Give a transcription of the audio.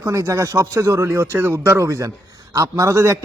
এখন এই জায়গায় সবচেয়ে জরুরি হচ্ছে যে উদ্ধার অভিযান। আপনারা যদি একটা